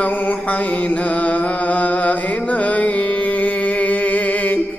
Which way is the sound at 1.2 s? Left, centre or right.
Left.